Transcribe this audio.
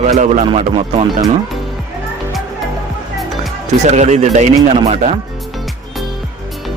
Available అనమాట మొత్తం అంతాను. చూసారు కదా, ఇది డైనింగ్ అనమాట.